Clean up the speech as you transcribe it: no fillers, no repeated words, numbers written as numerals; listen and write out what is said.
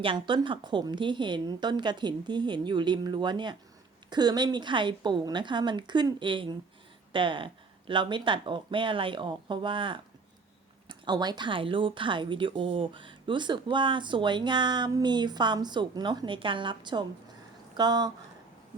อย่างต้นผักขมที่เห็นต้นกระถินที่เห็นอยู่ริมรั้วเนี่ย คือไม่มีใครปลูกนะคะ มันขึ้นเอง แต่เราไม่ตัดออกไม่อะไรออก เพราะว่า เอาไว้ถ่ายรูปถ่ายวิดีโอ รู้สึกว่าสวยงามมีความสุขเนาะในการรับชม ก็